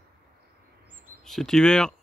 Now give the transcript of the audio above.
Cet hiver,